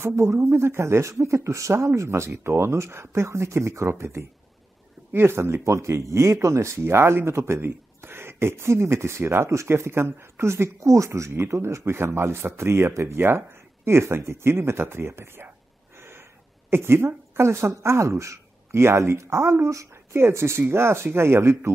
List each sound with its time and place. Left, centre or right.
0.1 s speech: right
16.0 s gasp: right
16.7 s speech: right